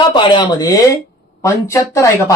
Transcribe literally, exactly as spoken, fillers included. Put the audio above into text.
पाड्यामध्ये पंच्याहत्तर आहे का?